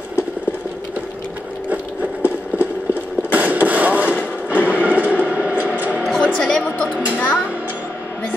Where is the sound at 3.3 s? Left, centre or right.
Right.